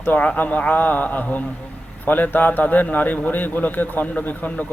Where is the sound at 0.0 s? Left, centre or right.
Left.